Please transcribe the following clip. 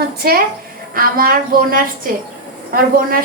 হচ্ছে আমার বোন আসছে, আমার বোন।